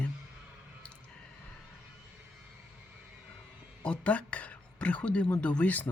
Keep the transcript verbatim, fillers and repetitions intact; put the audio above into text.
Отак приходимо до висновку.